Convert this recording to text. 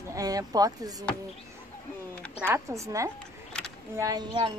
Potes e pratos, né? E aí ali.